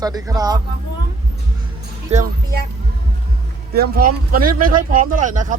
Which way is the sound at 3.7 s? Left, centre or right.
Right.